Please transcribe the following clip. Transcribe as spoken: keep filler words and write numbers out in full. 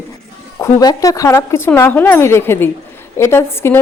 খুব একটা খারাপ কিছু না হলে আমি রেখে দিই। এটা স্কিনের।